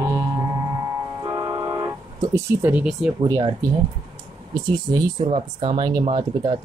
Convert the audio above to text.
तो इसी तरीके से ये पूरी आरती है। इसी यही सुर वापस काम आएंगे। माता पिता।